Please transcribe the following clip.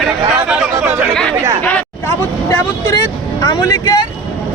দেবোত্তরীত আওয়ামী লীগের।